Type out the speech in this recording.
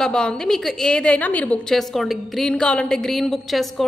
బాగుంది. మీకు ఏదైనా మీరు బుక్ చేసుకోండి. గ్రీన్ కావాలంటే గ్రీన్ బుక్ చేసుకోండి.